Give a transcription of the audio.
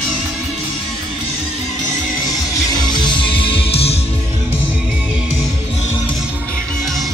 (no speech)